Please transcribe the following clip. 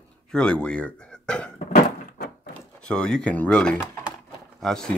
It's really weird. So you can really, I see.